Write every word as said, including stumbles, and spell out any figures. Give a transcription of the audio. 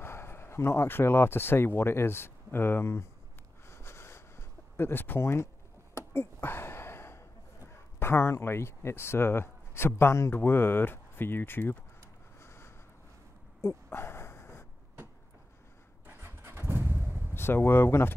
I'm not actually allowed to say what it is um, at this point. Apparently, it's a, it's a banned word for YouTube. So uh, we're gonna have to